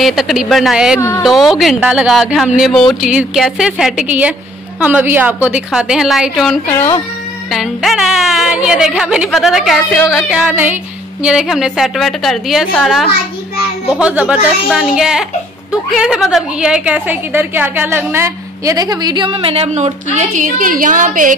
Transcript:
तकरीबन आए 2 घंटा लगा के हमने वो चीज़ कैसे सेट की है, हम अभी आपको दिखाते हैं। लाइट ऑन करो, टन टन। ये देखे, हमें नहीं पता था कैसे होगा क्या नहीं। ये देखे, हमने सेट वेट कर दिया सारा, बहुत ज़बरदस्त बन गया है। तुक्के से मतलब किया है कैसे किधर क्या क्या लगना है। ये देखे, वीडियो में मैंने अब नोट की है चीज़ कि यहाँ पे।